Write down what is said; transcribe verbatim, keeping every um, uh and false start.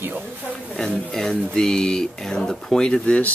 And and the and the point of this.